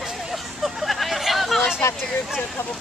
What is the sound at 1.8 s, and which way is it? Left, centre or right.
Speech, left.